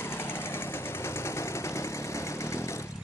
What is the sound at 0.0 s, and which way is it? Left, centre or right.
Vehicle, left.